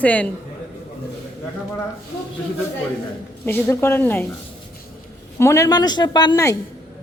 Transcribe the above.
লেখাপড়া বেশি দূর করি নাই। বেশি দূর করেন নাই? মনের মানুষরা পান নাই?